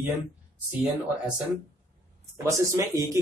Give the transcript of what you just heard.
CN और SN। बस इसमें एक ही।